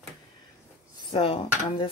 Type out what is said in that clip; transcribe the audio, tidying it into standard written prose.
So I'm just